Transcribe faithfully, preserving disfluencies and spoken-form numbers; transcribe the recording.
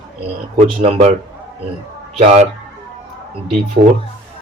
Coach number চার, D four.